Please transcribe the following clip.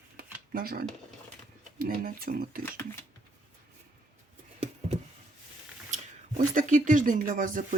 На жаль, не на цьому тижні. Ось такий тиждень для вас.